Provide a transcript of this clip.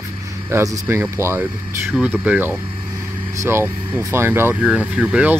as it's being applied to the bale. So we'll find out here in a few bales.